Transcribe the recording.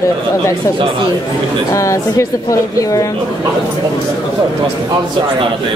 Of XOPC. So here's the photo viewer.